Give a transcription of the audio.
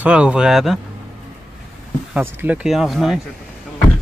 Voor over hebben. Gaat het lukken, ja of nee?